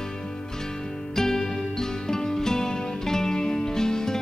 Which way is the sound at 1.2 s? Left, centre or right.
Centre.